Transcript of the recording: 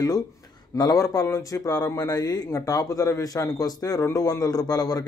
40 రూపాయల నుంచి ప్రారంభమైనాయి. ఇంకా టాప్ ధర విషయానికి వస్తే 200 రూపాయల వరకు.